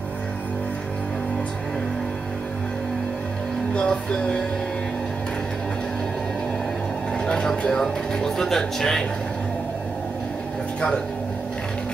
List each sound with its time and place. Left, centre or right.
3.7 s speech: centre
7.2 s speech: centre